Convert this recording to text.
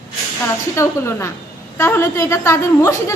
তারা সেটাও করলো না। তাহলে তো এটা তাদের মসজিদের।